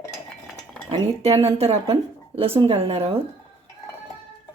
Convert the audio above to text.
आणि त्यानंतर आपण लसूण घालणार आहोत.